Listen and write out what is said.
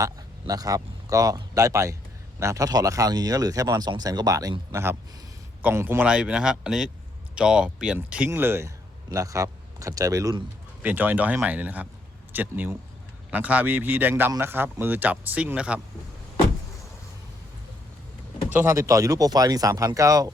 นะครับ ก็ได้ไปนะครับถ้าถอดราคาจริงๆก็เหลือแค่ประมาณ 200,000 กว่าบาทเองนะครับ กล่องพวงมาลัยนะฮะอันนี้จอเปลี่ยนทิ้งเลยนะครับ ขัดใจวัยรุ่น เปลี่ยนจอ Android ให้ใหม่เลยนะครับ 7 นิ้ว หลังคา VIP แดงดำนะครับ มือจับซิ่งนะครับ ช่องทางติดต่ออยู่รูปโปรไฟล์มี 3,900